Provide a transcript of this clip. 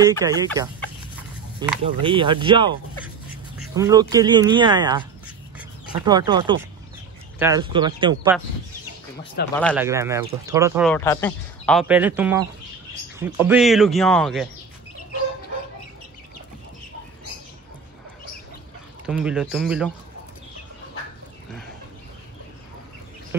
ये क्या, ये क्या, ये क्या भाई, हट जाओ, तुम लोग के लिए नहीं आया। हटो हटो हटो। यार उसको रखते हैं ऊपर। मस्त बड़ा लग रहा है मेरे को, थोड़ा थोड़ा उठाते हैं। आओ पहले तुम आओ। अबे ये लोग यहाँ आ गए, तुम भी लो, तुम भी लो।